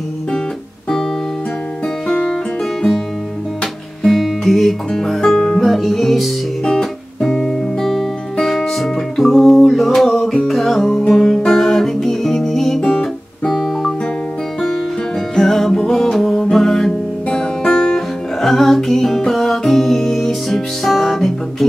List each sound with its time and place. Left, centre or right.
4.0 s music: centre
6.6 s guitar: centre
10.5 s music: centre
12.8 s guitar: centre
13.5 s guitar: centre
15.3 s music: centre